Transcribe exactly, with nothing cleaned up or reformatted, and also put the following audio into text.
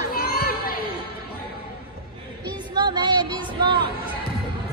Be smart, man, be smart.